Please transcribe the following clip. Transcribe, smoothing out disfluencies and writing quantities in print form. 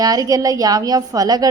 ಯಾರಿಗೆಲ್ಲ ಯಾವ್ಯಾವ ಫಲಗಳು.